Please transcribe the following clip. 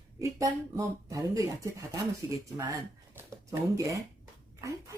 일단 뭐 다른 거 야채 다 담으시겠지만 좋은 게 깔파리.